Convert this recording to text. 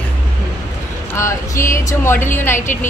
ये जो model United.